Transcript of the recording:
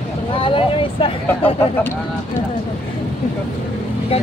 Pangalan yung isa.